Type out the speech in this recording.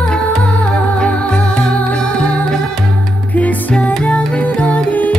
그 사람은 어디.